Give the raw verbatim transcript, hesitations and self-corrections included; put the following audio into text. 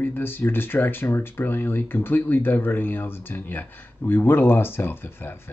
Read this. Your distraction works brilliantly, completely diverting the elves' attention. Yeah, we would have lost health if that failed.